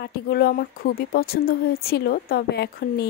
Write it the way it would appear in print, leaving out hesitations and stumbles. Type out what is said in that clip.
বাটিগুলো আমার খুবই পছন্দ হয়েছিল, তবে এখন নেই।